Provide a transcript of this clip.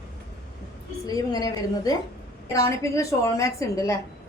Sleeve ഇങ്ങനെ വരുന്നത്. റാണി pink shawl max ഉണ്ട് അല്ലേ?